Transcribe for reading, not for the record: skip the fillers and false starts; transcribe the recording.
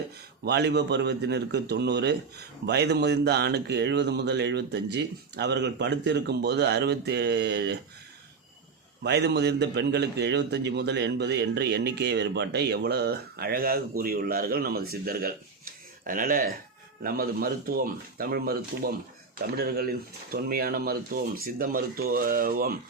வாலிப பருவத்தினருக்கு 90, வயது முதிர்ந்த ஆணுக்கு 70 முதல் 75, அவர்கள் படுத்திருக்கும் போது 67, வயது முதிர்ந்த பெண்களுக்கு 75 முதல் 80 என்ற எண்ணிக்கை வேறுபாட்டை எவ்வளோ அழகாக கூறியுள்ளார்கள் நமது சித்தர்கள். அதனால் நமது மருத்துவம், தமிழ் மருத்துவம், தமிழர்களின் தொன்மையான மருத்துவம், சித்த மருத்துவம்.